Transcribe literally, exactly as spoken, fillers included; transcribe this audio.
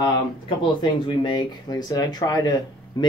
Um, a couple of things we make. Like I said, I try to make.